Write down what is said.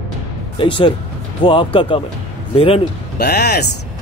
नहीं सर, वो आपका काम है, मेरा नहीं। बस।